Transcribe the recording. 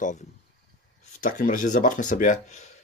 W takim razie zobaczmy sobie.